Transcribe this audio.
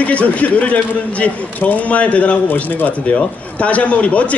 어떻게 저렇게 노래를 잘 부르는지 정말 대단하고 멋있는 것 같은데요. 다시 한번 우리 멋진.